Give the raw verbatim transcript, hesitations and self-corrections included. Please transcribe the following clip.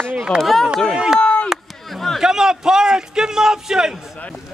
Oh, what am I doing? Come on, Pirates, give them options!